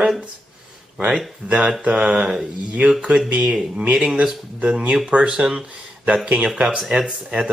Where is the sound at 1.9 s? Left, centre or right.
Right.